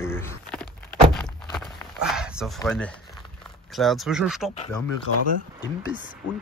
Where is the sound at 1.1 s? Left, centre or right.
Centre.